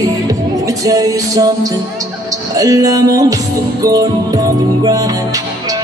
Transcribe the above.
Let me tell you something. Alam mo gusto ko ng bump and grind.